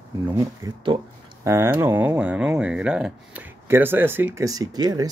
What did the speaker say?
No, esto... Ah, no, mano, era. Quiere decir que si quieres.